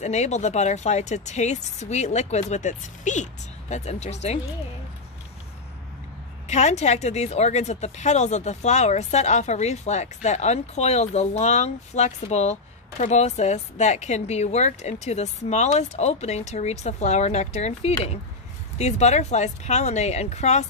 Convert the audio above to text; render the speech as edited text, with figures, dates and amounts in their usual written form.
Enable the butterfly to taste sweet liquids with its feet. That's interesting. Contact of these organs with the petals of the flower set off a reflex that uncoils the long, flexible proboscis that can be worked into the smallest opening to reach the flower nectar and feeding. These butterflies pollinate and cross